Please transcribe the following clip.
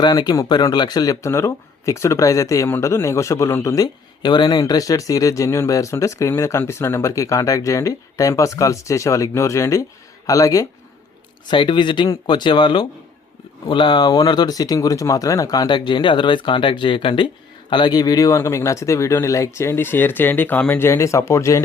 ఎకరానికి 32 లక్షలు చెప్తున్నారు. ఫిక్స్డ్ ప్రైస్ అయితే ఏముండదు, నెగోషియబుల్ ఉంటుంది. ఎవరైనా interested, serious, genuine buyers ఉంటే స్క్రీన్ మీద కనిపిస్తున్న నెంబర్కి కాంటాక్ట్ చేయండి. టైంపాస్ కాల్స్ చేసే వాళ్ళు ఇగ్నోర్ చేయండి. అలాగే సైట్ విజిటింగ్కి వచ్చేవాళ్ళు ఓనర్ తోటి సిట్టింగ్ గురించి మాత్రమే నాకు కాంటాక్ట్ చేయండి, అదర్వైజ్ కాంటాక్ట్ చేయకండి. అలాగే ఈ వీడియో కనుక మీకు నచ్చితే వీడియోని లైక్ చేయండి, షేర్ చేయండి, కామెంట్ చేయండి, సపోర్ట్ చేయండి.